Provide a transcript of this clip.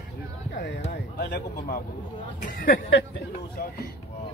Ai ne ko ma ko.